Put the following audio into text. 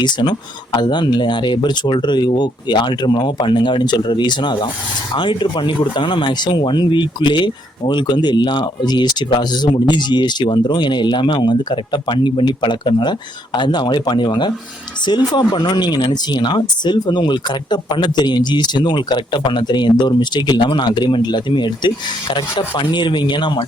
ரீசனும் அதுதான். நிறைய பேர் சொல்கிற ஓ ஆடிட்டர் மூலமாக பண்ணுங்க அப்படின்னு சொல்கிற ரீசனும் அதான். ஆடிட்டர் பண்ணி கொடுத்தாங்கன்னா மேக்ஸிமம் ஒன் வீக்குள்ளேயே உங்களுக்கு வந்து எல்லா ஜிஎஸ்டி ப்ராசஸும் முடிஞ்சு ஜிஎஸ்டி வந்துடும். ஏன்னா எல்லாமே அவங்க வந்து கரெக்டாக பண்ணி பண்ணி பழக்கிறனால அது வந்து அவங்களே பண்ணிடுவாங்க. செல்ஃபாக பண்ணணும்னு நீங்கள் நினச்சிங்கன்னா, செல்ஃப் வந்து உங்களுக்கு கரெக்டாக பண்ண தெரியும். ஜிஎஸ்டி வந்து உங்களுக்கு கரெக்டாக பண்ண தெரியும். எந்த ஒரு மிஸ்டேக் இல்லாமல் நான் அக்ரிமெண்ட் எல்லாத்தையுமே எடுத்து கரெக்டாக பண்ணிடுவீங்கன்னா.